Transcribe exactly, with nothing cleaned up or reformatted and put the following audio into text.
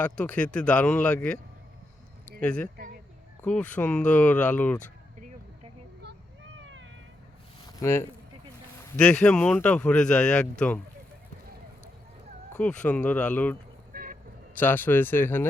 শাক তো খেতে দারুণ লাগে। এই যে খুব সুন্দর আলুর, মানে দেখে মনটা ভরে যায় একদম। খুব সুন্দর আলুর চাষ হয়েছে এখানে।